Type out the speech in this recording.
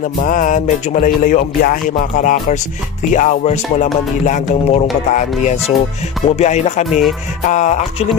Naman, medyo malayo-layo ang biyahe mga karakers. 3 hours mula Manila hanggang Morong Bataan yan. So, bumabiyahe na kami. Actually,